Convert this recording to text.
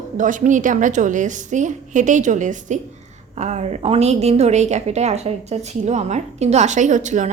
10 মিনিটে আমরা চলে এসেছি, হেঁটেই চলে এসেছি। আর অনেক দিন ধরে এই ক্যাফেটায় আসার ইচ্ছা ছিল আমার, কিন্তু আসাই হচ্ছিল না।